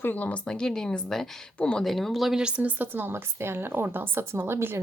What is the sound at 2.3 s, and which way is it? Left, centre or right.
Speech, centre.